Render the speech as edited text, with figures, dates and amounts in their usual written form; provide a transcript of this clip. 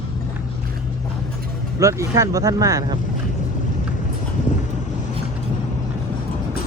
รถอีกขั้นบ่ท่านมานะครับ